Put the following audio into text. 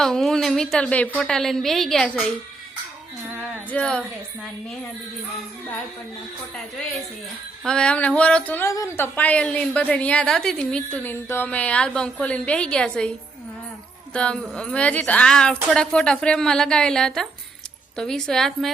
હું ને મિત્તલ બે ફોટા લઈને બેસી ગયા છે ઈ. હા. જો. ચંદ્રેશના, નેહા દીદીના બાળપણના ફોટા જોઈએ છે. હવે અમને હોરતું નતું ને તો પાયલની ને બધાની યાદ આવતી હતી, મિતુની ને, તો અમે આલ્બમ ખોલીને બેસી ગયા છે ઈ. તો અમે હજી તો આ થોડાક ફોટા ફ્રેમમાં લગાવેલા હતા, તો વિશ્વ હાથમાં.